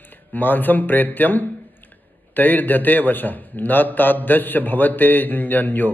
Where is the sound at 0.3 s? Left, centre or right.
Left.